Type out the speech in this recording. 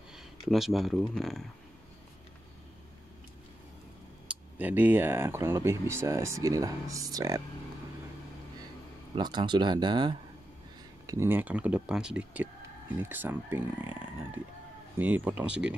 Tunas baru. Nah, jadi ya kurang lebih bisa seginilah straight. Belakang sudah ada. Ini akan ke depan sedikit, ini ke samping ya. Nanti ini potong segini.